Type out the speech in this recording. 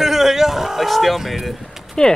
Like stalemate it. Yeah.